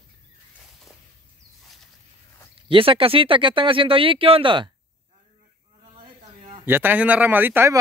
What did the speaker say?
¿Y esa casita que están haciendo allí? ¿Qué onda? Ya están haciendo una ramadita ahí, va.